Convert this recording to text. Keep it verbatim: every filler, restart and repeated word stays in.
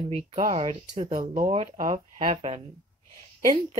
Regard to the Lord of Heaven. In